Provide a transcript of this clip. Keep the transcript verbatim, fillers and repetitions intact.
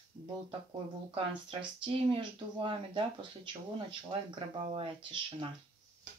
Был такой вулкан страстей между вами, да, после чего началась гробовая тишина.